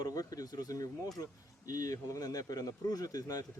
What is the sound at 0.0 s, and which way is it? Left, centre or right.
Speech, left.